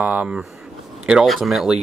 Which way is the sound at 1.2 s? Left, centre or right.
Centre.